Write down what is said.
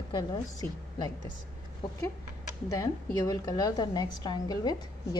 Color C, like this. Okay, then you will color the next triangle with